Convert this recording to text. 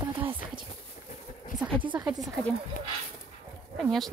Давай, давай, заходи. Заходи, заходи, заходи. Конечно.